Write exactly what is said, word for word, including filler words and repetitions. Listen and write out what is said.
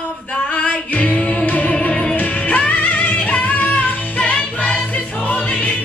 Of thy youth. Hey, yeah, and bless his holy.